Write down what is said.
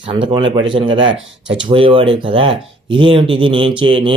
కందకంలో పడేశాను కదా, చచ్చిపోయేవాడు కదా, ఇదేమిటి ఇది, నేను